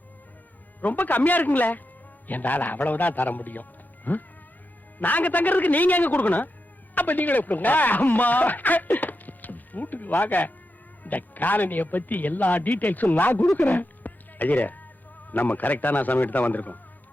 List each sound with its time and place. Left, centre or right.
0.8 s a man's voice: left
13.6 s music: left
15.3 s a man's voice: left